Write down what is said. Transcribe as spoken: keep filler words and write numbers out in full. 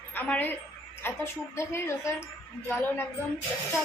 আমার এই এত সুখ দেখেই লোকের জ্বলন একদম।